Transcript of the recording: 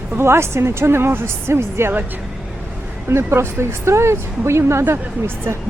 Власті нічого не можуть з цим зробити. Вони просто їх строять, бо їм треба місце.